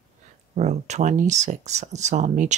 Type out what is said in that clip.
Row 26. So I'll meet